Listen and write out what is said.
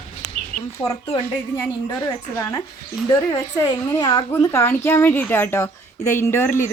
പുറത്തുമുണ്ട്. ഇത് ഞാൻ ഇൻഡോർ വെച്ചതാണ്. ഇൻഡോറിൽ വെച്ച എങ്ങനെയാകുമെന്ന് കാണിക്കാൻ വേണ്ടിയിട്ടാട്ടോ ഇത് ഇൻഡോറിൽ.